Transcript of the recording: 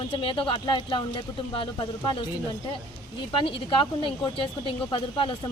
కొంచెం ఏదో అట్లా ఇట్లా ఉండే కుటుంబాలు 10 రూపాయలు వస్తుందంటే ఈ పని ఇది కాకుండా ఇంకోటి చేసుకుంటే ఇంకో 10 రూపాయలు వస్తే.